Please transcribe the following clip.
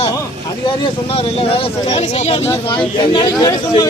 அதிகாரியே சொன்னார், இல்ல வேலை செய்யாதீங்க.